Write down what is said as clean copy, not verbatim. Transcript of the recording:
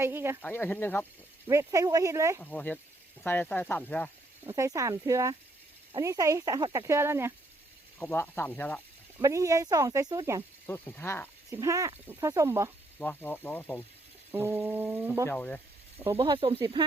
อีกอะ อันนี้อาทิตย์หนึงครับ เวทใส่ทุกอาทิตย์เลย โอ้โหเฮ็ดใส่สามเทื่อ ใส่สามเทืออันนี้ใส่จากเทือแล้วเนี่ย ครบละสามเทื่อละ บัดนี้ใส่สองใส่สูตรอย่าง สุด15 15ผสมบ่ บ่ผสม โอ้บ่ เดียวเลย โอ้บ่ผสม15